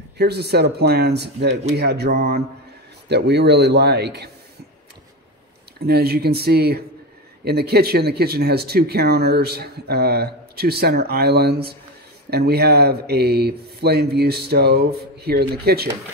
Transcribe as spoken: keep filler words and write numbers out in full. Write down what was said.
Here's a set of plans that we had drawn that we really like. And as you can see in the kitchen, the kitchen has two counters, uh, two center islands, and we have a Flameview stove here in the kitchen.